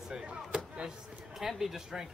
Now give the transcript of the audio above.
You guys can't be just drinking.